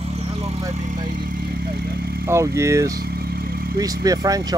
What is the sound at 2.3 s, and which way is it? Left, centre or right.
Speech, centre.